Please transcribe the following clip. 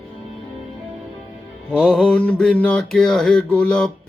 Hornbill na ke ahe golap.